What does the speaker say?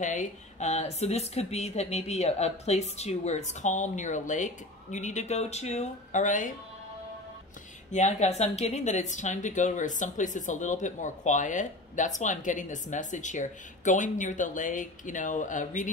Okay, so this could be that maybe a place to where it's calm near a lake you need to go to, all right? Yeah, guys, I'm getting that it's time to go to where someplace it's a little bit more quiet. That's why I'm getting this message here. Going near the lake, you know, reading.